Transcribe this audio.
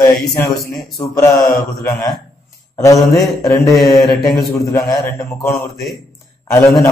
ஈஸியான கொஸ்டின் சூப்பராக கொடுத்துருக்காங்க. அதாவது வந்து ரெண்டு ரெக்டாங்கிள்ஸ் கொடுத்துருக்காங்க, ரெண்டு முக்கோணம் கொடுத்து அதில் வந்து.